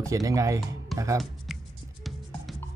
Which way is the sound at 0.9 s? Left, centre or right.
Centre.